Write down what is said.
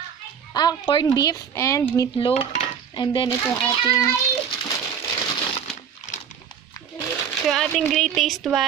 Corned beef and meatloaf. And then itong ating Great Taste.